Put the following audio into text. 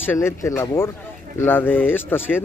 Excelente labor la de esta gente.